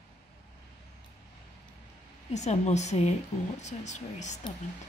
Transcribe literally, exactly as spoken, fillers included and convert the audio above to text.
It's a mosaic wart, so it's very stubborn.